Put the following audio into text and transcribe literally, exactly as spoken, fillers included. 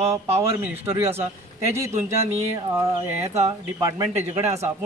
Power मिनिस्टरूय आसा, तेजी हितूनच्यान ही हें येता, डिपार्टमेंट तेजे कडेन आसा. पूण.